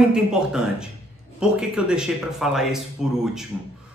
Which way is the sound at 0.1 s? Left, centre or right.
Centre.